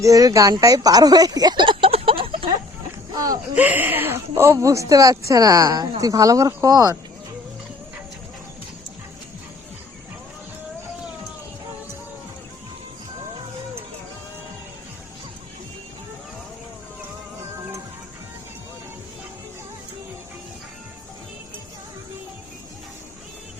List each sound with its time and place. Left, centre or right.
0.0 s a woman's voice: right
0.6 s a sound: right
3.5 s speech: centre
4.5 s a woman's voice: right